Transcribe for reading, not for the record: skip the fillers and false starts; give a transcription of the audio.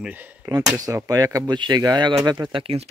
Pronto, pessoal, o pai acabou de chegar e agora vai plantar aqui uns